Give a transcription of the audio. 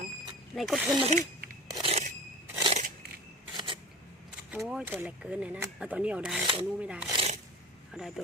ในกดขึ้นมาดิ โอ้ยตัวเล็กเกินเลยนะเอาตัวนี้เอาได้ตัวนู้นไม่ได้ เอาได้ตัว